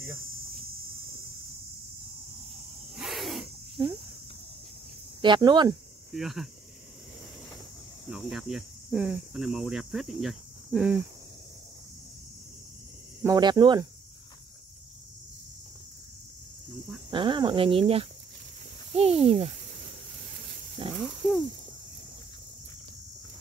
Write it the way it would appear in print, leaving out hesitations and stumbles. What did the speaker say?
Đẹp luôn. Nó cũng đẹp nhỉ. Ừ. Con này màu đẹp phết nhỉ. Ừ. Màu đẹp luôn. Nóng quá. Đó, mọi người nhìn nha. Đấy.